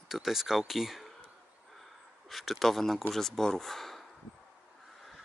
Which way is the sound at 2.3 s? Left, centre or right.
Centre.